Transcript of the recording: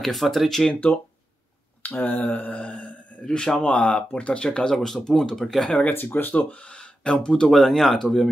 Che fa 300, riusciamo a portarci a casa questo punto, perché ragazzi questo è un punto guadagnato ovviamente.